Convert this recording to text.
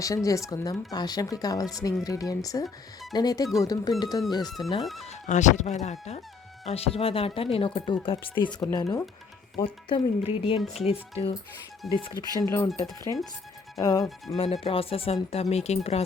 పాశం చేసుకుందాం. పాశంకి కావాల్సిన ఇంగ్రీడియంట్స్ నేనైతే గోధుమ పిండితో చేస్తున్నా. ఆశీర్వాద్ ఆట నేను ఒక 2 కప్స్ తీసుకున్నాను. మొత్తం ఇంగ్రీడియంట్స్ లిస్ట్ డిస్క్రిప్షన్లో ఉంటుంది ఫ్రెండ్స్. మన ప్రాసెస్ అంతా, మేకింగ్ ప్రాసెస్.